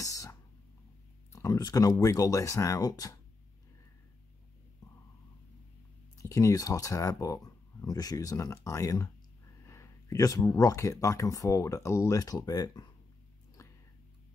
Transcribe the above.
I'm just going to wiggle this out. You can use hot air, but I'm just using an iron. If you just rock it back and forward a little bit,